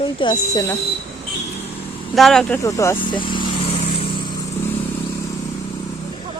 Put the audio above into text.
ওই তো আসছে না, দাঁড়া একটা টোটো আসছে।